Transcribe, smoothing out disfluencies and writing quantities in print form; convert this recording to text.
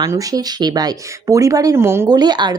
মানুষের সেবায়, পরিবারের মঙ্গলে আর।